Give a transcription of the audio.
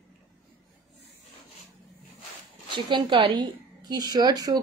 चिकनकारी की shirt show.